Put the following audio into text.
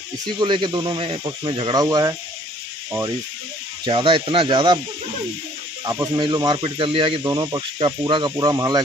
इसी को लेके दोनों में पक्ष में झगड़ा हुआ है और इतना ज़्यादा आपस में लोग मारपीट कर लिया कि दोनों पक्ष का पूरा का पूरा मोहल्ला।